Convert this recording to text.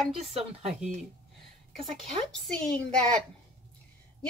I'm just so naive because I kept seeing that, you